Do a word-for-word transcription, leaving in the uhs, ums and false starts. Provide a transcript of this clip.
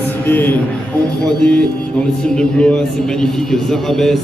Dessiné en trois D dans le ciel de Blois, ces magnifiques arabesques.